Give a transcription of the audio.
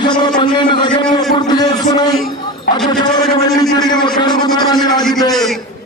నిమిషముల 12 సెకండ్లు పూర్తి చేసుకున్నాయి. అటు చివరికి వెళ్ళి తిరిగి ఒక అడుగు దూరాన్ని లాగితే.